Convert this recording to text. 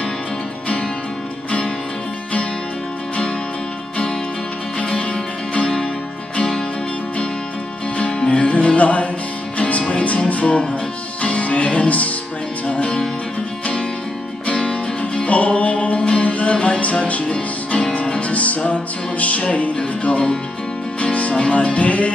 New life is waiting for us in springtime. All the light touches turns a subtle shade of gold. Sunlight.